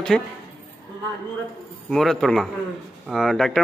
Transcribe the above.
थे मूरतपुर में। डॉक्टर।